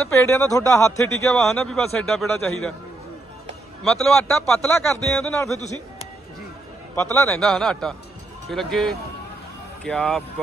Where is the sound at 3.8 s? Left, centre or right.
Centre.